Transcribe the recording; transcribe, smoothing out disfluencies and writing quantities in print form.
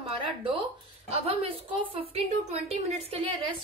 हमारा डो। अब हम इसको 15 टू 20 मिनट्स के लिए रेस्ट।